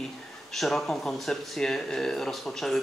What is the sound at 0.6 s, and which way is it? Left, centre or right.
Speech, centre.